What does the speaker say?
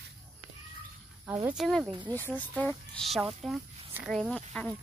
I would see my baby sister shouting, screaming, and